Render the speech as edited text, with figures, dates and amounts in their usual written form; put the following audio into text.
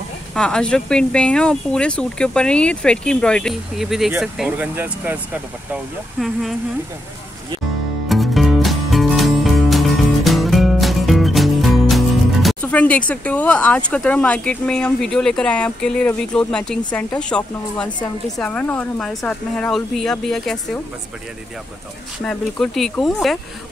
हाँ, अजरक प्रिंट में है और पूरे सूट के ऊपर ही थ्रेड की एम्ब्रॉयडरी, ये भी देख सकते हैं। ऑर्गेंजा इसका दुपट्टा हो गया। ठीक है। तो फ्रेंड देख सकते हो आज कतरा मार्केट में हम वीडियो लेकर आए हैं आपके लिए Ravi cloth matching centre, shop number 177। और हमारे साथ में है राहुल भैया। भैया कैसे हो? बस बढ़िया दीदी, आप बताओ। मैं बिल्कुल ठीक हूँ।